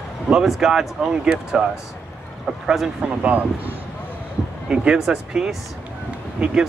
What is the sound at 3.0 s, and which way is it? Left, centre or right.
Speech, right.